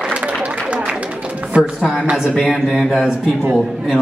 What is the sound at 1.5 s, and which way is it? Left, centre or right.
Speech, right.